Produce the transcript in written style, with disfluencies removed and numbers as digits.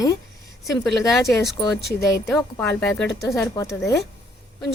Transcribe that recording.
సింపుల్గా చేసుకోవచ్చు. ఇదైతే ఒక పాల ప్యాకెట్తో సరిపోతుంది. కొంచెం.